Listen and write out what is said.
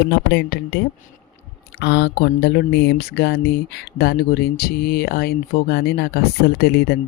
ఉన్నప్పుడు ఏంటంటే ఆ కొండలు నేమ్స్ కానీ దాని గురించి ఆ ఇన్ఫో కానీ నాకు అస్సలు తెలియదండి.